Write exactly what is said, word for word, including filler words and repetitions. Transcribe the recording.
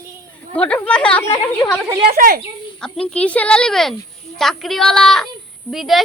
ঘটক মশাই, আপনার কাছে কি ভালো ছেলে আছে? আপনি কি ছেলে নেবেন? চাকরিওয়ালা, বিদেশ।